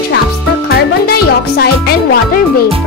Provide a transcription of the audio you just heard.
Traps the carbon dioxide and water vapor.